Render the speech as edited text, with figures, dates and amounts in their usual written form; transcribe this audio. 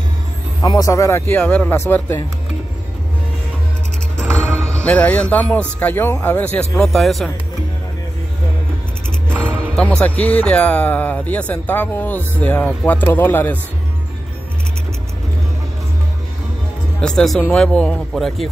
Vamos a ver aquí, a ver la suerte. Mire, ahí andamos, cayó, a ver si explota esa. Estamos aquí de a 10 centavos, de a 4 dólares. Este es un nuevo por aquí.